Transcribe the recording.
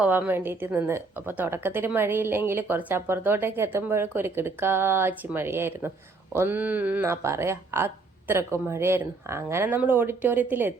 പോകാൻ വേണ്ടിയിട്ട് നിന്ന്. അപ്പോൾ തുടക്കത്തിൽ മഴയില്ലെങ്കിൽ കുറച്ച് അപ്പുറത്തോട്ടേക്ക് എത്തുമ്പോഴേക്കും ഒരു കിടുക്കാച്ചി മഴയായിരുന്നു. ഒന്നാ പറയാ, അത്രക്കും മഴയായിരുന്നു. അങ്ങനെ നമ്മൾ ഓഡിറ്റോറിയത്തിലെത്തി.